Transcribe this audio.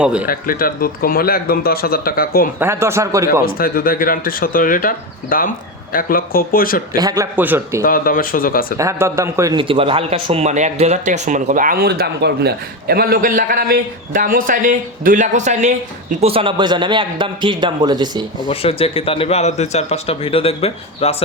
হবে। 1 লিটার দুধ কম হলে একদম 10,000 টাকা কম। হ্যাঁ, 10,000 করে কম। অবস্থায় দুধের গ্যারান্টি 17 লিটার, দাম 1,65,000। 1,65,000। দামের সুযোগ আছে। হ্যাঁ, দরদাম করে নিতে পারবে, হালকা সম্মানে 1-2 হাজার টাকা সম্মান করবে, আমুর দাম করবে না। এমন লোকের লাখান আমি দামও চাইনি, 2 লাখও চাইনি, 95 জানি, আমি একদম ফিক্স দাম বলে দিছি। অবশ্যই যে কিতা নেবে আরো 2-4-5টা ভিডিও দেখবে। রাসেল।